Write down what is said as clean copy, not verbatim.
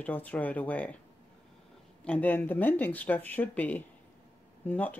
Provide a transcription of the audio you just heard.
Or throw it away. And then the mending stuff should be not